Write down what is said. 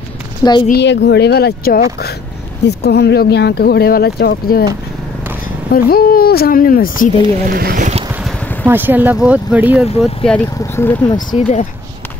Guys ये घोड़े वाला चौक, जिसको हम लोग यहाँ के घोड़े वाला चौक जो है, और वो सामने मस्जिद है ये वाली, माशाल्लाह बहुत बड़ी और बहुत प्यारी खूबसूरत मस्जिद है।